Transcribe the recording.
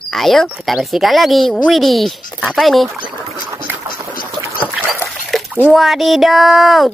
Ayo kita bersihkan lagi. Widih, apa ini? Wadidaw,